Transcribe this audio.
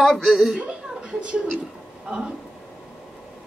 Happy.